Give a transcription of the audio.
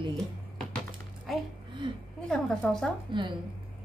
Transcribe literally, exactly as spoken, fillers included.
Ay, hindi ka makasawsaw? Hmm.